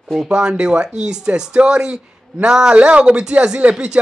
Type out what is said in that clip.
Kwa upande wa Insta story, na leo kupitia zile picha.